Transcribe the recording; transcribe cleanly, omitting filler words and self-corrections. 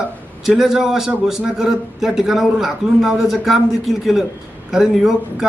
चले जाओ अशा घोषणा करत त्या ठिकाणावरून हाकलून लावण्याचं काम देखील केलं. कारण योग.